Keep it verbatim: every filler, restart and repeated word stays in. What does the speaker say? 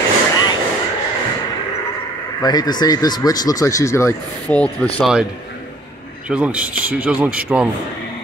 I hate to say it, this witch looks like she's gonna like fall to the side. She doesn't look, she doesn't look strong.